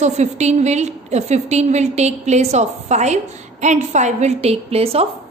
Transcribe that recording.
So 15 will take place of 5 and 5 will take place of